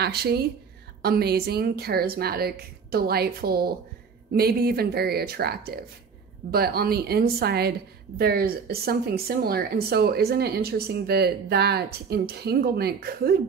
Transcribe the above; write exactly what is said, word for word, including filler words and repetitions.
Flashy, amazing, charismatic, delightful, maybe even very attractive. But on the inside, there's something similar. And so isn't it interesting that that entanglement could